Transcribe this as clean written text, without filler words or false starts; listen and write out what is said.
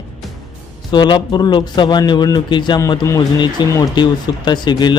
सोलापूर लोकसभा निवडणुकीच्या मतमोजणीची मोठी उत्सुकता शिगेला.